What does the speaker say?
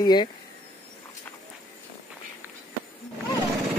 है।